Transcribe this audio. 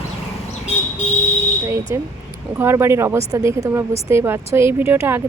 তো এই যে ঘর বাড়ির অবস্থা দেখে তোমরা বুঝতেই পারছো। এই ভিডিওটা আগে।